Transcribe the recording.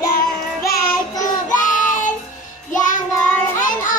Back to bed, younger and